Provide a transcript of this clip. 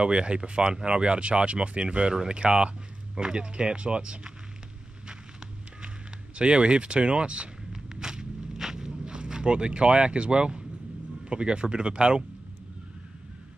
That'll be a heap of fun, and I'll be able to charge them off the inverter in the car when we get to campsites. So yeah, we're here for 2 nights. Brought the kayak as well. Probably go for a bit of a paddle.